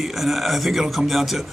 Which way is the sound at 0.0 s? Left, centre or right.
Centre.